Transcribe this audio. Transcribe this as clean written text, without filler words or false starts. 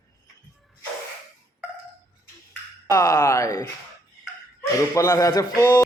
રૂપલના થયા છે 4.